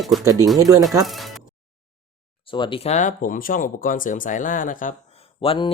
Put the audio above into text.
กดกระดิ่งให้ด้วยนะครับ สวัสดีครับ ผมช่องอุปกรณ์เสริมสายล่านะครับ วัน